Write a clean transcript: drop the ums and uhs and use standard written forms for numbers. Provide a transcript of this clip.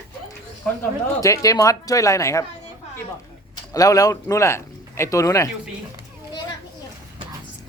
คนก่อนเลิก เจมอสช่วยลายไหนครับ แล้วนู่นน่ะไอตัวนู้นน่ะ QC แนะนำให้เอียง